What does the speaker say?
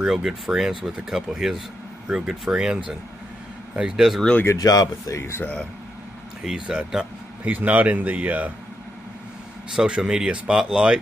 Real good friends with a couple of his real good friends, and he does a really good job with these. He's not in the social media spotlight.